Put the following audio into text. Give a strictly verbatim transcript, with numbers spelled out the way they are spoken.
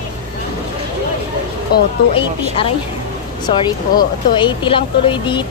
Oh, two eighty. Aray. Sorry po. two eighty lang tuloy dito.